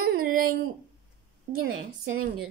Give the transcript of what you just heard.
Rengi ne? Senin gözün.